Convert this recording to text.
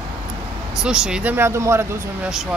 Slušaj, idem ja do mora da uzmem još vode.